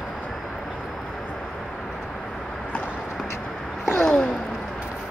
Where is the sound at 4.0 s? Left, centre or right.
Left.